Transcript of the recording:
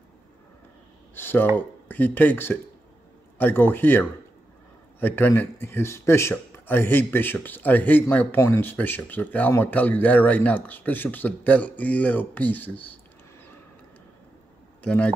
So he takes it. I go here. I turn it his bishop. I hate bishops. I hate my opponent's bishops. Okay, I'm going to tell you that right now, because bishops are deadly little pieces. Then I